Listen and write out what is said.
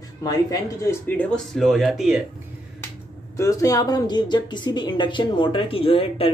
हमारी फ़ैन की जो स्पीड है वो स्लो हो जाती है। तो दोस्तों यहाँ पर हम जब किसी भी इंडक्शन मोटर की जो है